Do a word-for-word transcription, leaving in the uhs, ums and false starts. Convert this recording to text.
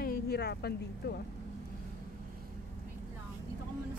Nahihirapan dito ah. Wait lang. Dito ka muna.